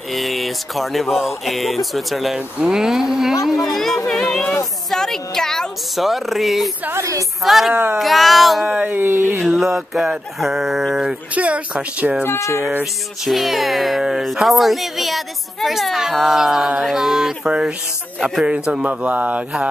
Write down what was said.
Is carnival in Switzerland. Sorry, gal. Sorry. Sorry. Sorry, gal. Hi. Look at her. Cheers. Costume. Cheers. Cheers. How are you? Olivia, this is the first time she's on the Hi. First appearance on my vlog. Hi.